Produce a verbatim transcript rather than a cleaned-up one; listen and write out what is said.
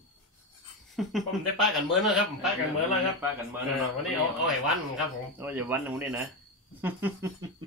ผมได้ป้ากันเมินแล้วครับผมป้ากันเมินแล้วครับ ป้ากันเมิน เออวันนี้เอาเอาไอ้วันครับผม โอ้ยอย่าวันตรงนี้นะ